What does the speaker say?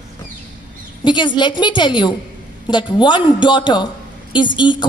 Because let me tell you that one daughter is equal.